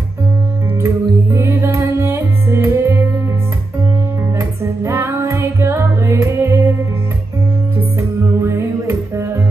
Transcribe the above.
Do we even exist? That's an egoist to swim away with us.